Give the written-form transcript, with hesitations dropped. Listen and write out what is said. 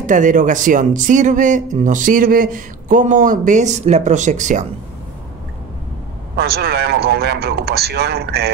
Esta derogación sirve, no sirve? ¿Cómo ves la proyección? Nosotros la vemos con gran preocupación.